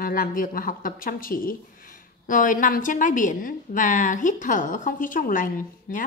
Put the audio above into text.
Làm việc và học tập chăm chỉ. Rồi nằm trên bãi biển và hít thở không khí trong lành nhá.